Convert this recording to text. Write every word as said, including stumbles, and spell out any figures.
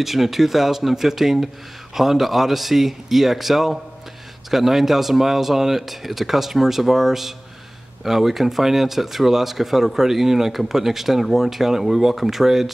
Featuring a two thousand fifteen Honda Odyssey E X L. It's got nine thousand miles on it. It's a customer's of ours. Uh, we can finance it through Alaska Federal Credit Union. I can put an extended warranty on it. We welcome trades.